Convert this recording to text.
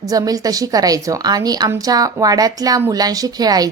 जमेल तशी करायचो आणि आमच्या वाड्यातल्या मुलांशी खेळायचो.